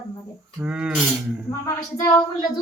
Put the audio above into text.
मध्ये. मग मगाशी जावं म्हणलं.